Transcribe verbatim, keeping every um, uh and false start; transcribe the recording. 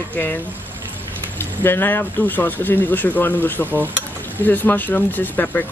Chicken. Then I have two sauce kasi hindi ko sure kung anong gusto ko. This is mushroom, this is pepper.